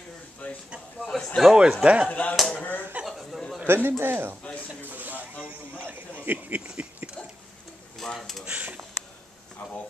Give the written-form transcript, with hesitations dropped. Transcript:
Lowers down. That I've ever heard. Putting him down. Bass singer, but Mike Holcomb. Mike, tell us something. Well, I've